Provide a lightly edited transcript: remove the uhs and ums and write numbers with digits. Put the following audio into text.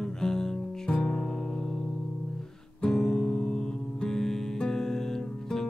And child, holy infant.